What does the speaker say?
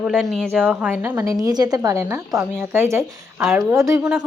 বলে নিয়ে যাওয়া হয় না, মানে নিয়ে যেতে পারে না, তো আমি একাই যাই। আর ওরা দুই বোন এখন।